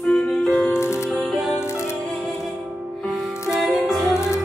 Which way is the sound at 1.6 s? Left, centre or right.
Left.